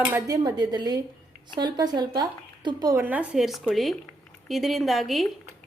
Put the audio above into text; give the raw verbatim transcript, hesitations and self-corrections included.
ಮಧ್ಯ ಮಧ್ಯದಲ್ಲಿ ಸ್ವಲ್ಪ ಸ್ವಲ್ಪ ತುಪ್ಪವನ್ನು ಸೇರಿಸ್ಕೊಳ್ಳಿ. ಇದರಿಂದಾಗಿ.